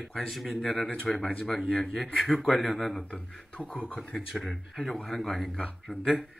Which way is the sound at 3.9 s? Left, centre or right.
Centre.